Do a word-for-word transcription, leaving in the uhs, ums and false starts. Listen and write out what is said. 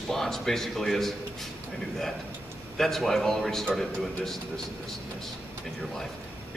Response basically is, I knew that. That's why I've already started doing this and this and this and this in your life.